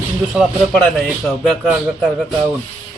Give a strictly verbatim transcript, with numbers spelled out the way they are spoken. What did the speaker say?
तीन दिवसाला फरक पडायला एक बेकार बेकार बेकार होऊन.